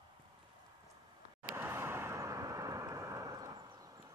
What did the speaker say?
(no speech)